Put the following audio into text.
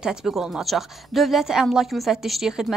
Tətbiq olunacaq. Dövlət Əmlak Müfəttişliyi Xidməti.